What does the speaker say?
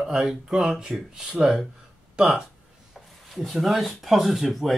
I grant you, slow, but it's a nice positive way.